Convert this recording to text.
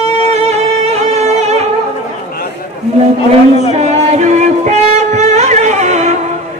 ମୁଁ କଂସାରୁ।